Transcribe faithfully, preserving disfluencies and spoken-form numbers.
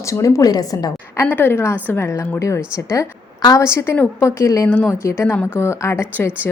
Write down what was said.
കുറച്ചും കൂടി പുളിരസം ഉണ്ടാവും. എന്നിട്ട് ഒരു ഗ്ലാസ് വെള്ളം കൂടി ഒഴിച്ചിട്ട് ആവശ്യത്തിന് ഉപ്പൊക്കെ ഇല്ലേന്ന് നോക്കിയിട്ട് നമുക്ക് അടച്ചു വെച്ച്.